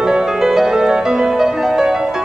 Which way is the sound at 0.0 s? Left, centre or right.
Centre.